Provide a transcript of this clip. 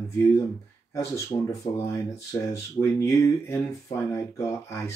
View them. It has this wonderful line. It says, "When you, infinite God, I